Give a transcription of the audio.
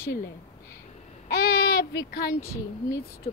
Chile. Every country needs to.